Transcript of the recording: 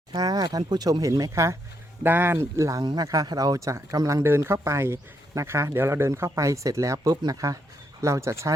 ค่ะท่านผู้ชมเห็นไหมคะ ด้านหลังนะคะ เราจะกำลังเดินเข้าไปนะคะ เดี๋ยวเราเดินเข้าไปเสร็จแล้วปุ๊บนะคะ เราจะใช้